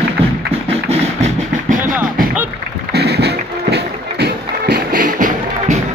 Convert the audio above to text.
Up.